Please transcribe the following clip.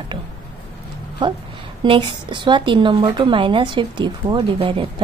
হ'ল। নেক্সট চোৱা, 3 নম্বৰটো -54 ডিভাইডেড।